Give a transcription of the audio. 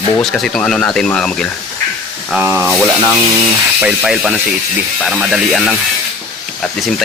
Buhos kasi itong ano natin, mga kamukil. Wala nang pile-pile pa ng CHB para madalian lang. At the same time,